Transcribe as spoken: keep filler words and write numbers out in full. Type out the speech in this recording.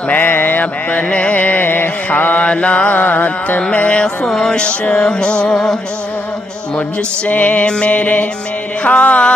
मैं अपने हालात में खुश हूँ, मुझसे मेरे।